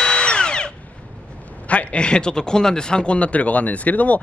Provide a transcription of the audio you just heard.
はい、ちょっとこんなんで参考になってるかわかんないですけれども、